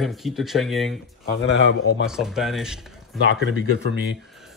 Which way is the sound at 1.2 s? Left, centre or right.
Left.